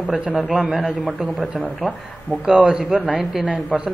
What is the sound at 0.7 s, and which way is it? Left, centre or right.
A man's voice, centre.